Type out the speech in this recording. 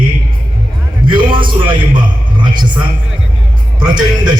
ವ್ಯೋಮಾಸುರ ಎಂಬ ರಾಕ್ಷಸ ಪ್ರಚಂಡ.